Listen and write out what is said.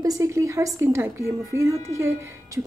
Basically हर skin type के लिए मुफीद होती है।